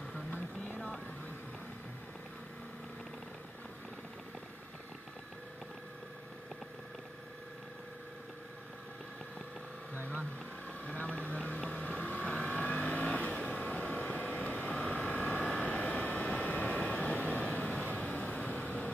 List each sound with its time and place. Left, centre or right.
0.7 s vehicle: centre
10.9 s vehicle: left